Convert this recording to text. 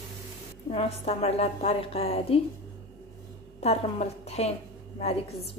غنستمر على الطريقة هذه، ترمل الطحين مع ديك الزبدة.